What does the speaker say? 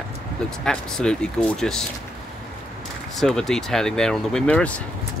Looks absolutely gorgeous. Silver detailing there on the wing mirrors.